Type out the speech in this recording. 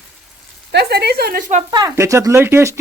तसं नाही सोनुष पप्पा. त्याच्यात लय टेस्टी.